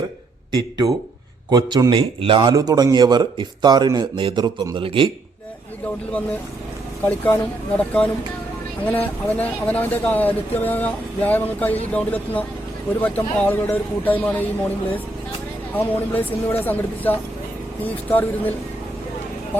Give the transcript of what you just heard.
ടിറ്റു, കൊച്ചുണ്ണി, ലാലു തുടങ്ങിയവർ ഇഫ്താറിന് നേതൃത്വം നൽകി. ഈ ഗ്രൗണ്ടിൽ വന്ന് കളിക്കാനും നടക്കാനും അങ്ങനെ അവനവന്റെ നിത്യ വ്യായാമങ്ങൾക്കായി ഈ ഗ്രൗണ്ടിലെത്തുന്ന ഒരു പറ്റം ആളുകളുടെ ഒരു കൂട്ടായ്മയാണ് ഈ മോർണിംഗ് പ്ലേസ്. ആ മോർണിംഗ് പ്ലേസ് ഇന്നിവിടെ സംഘടിപ്പിച്ച ഈ ഇഫ്താർ വിരുന്നിൽ.